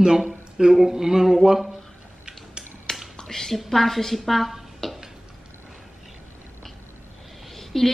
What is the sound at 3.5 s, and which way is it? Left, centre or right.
A woman's voice, centre.